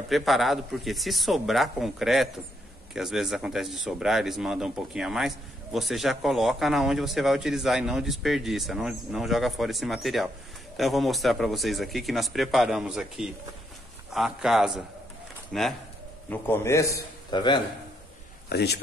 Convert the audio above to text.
Preparado, porque se sobrar concreto, que às vezes acontece de sobrar, eles mandam um pouquinho a mais, você já coloca na onde você vai utilizar e não desperdiça, não joga fora esse material. Então eu vou mostrar para vocês aqui que nós preparamos aqui a casa, né? No começo, tá vendo? A gente